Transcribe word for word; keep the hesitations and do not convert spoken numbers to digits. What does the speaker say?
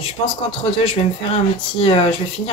Je pense qu'entre deux, je vais me faire un petit... Euh, je vais finir.